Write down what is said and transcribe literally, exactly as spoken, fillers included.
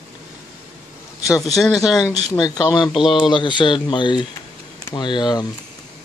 So if you see anything, just make a comment below. Like I said, my, my um,